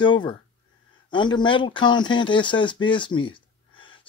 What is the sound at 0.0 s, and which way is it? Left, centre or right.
Speech, centre.